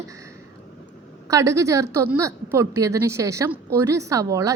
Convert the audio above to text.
കടുക് ചേർത്തൊന്ന് പൊട്ടിയതിന് ശേഷം ഒരു സവോള.